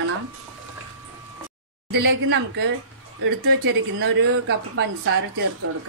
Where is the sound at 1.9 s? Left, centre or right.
Right.